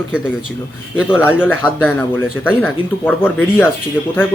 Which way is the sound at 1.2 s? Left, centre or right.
Centre.